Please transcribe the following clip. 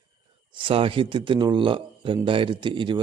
സാഹിത്യത്തിനുള്ള 2020.